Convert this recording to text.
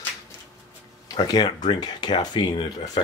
I can't drink caffeine. It affects